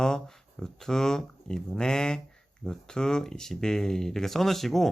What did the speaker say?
루트 2분의 루트 21 이렇게 써놓으시고.